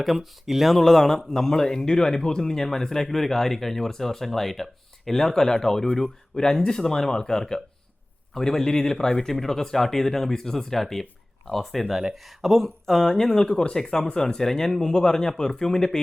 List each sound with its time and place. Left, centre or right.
0.4 s speech: centre
0.8 s speech: centre
11.9 s speech: centre
12.1 s speech: centre